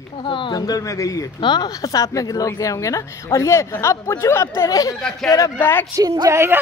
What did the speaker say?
हाँ। जंगल में गई है। हाँ, साथ में लोग गए होंगे ना। और ये अब पूछू, अब तेरा बैग छीन जाएगा।